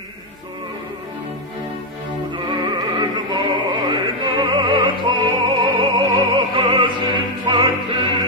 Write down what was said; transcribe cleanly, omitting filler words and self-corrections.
Denn meine Tage sind vergeben.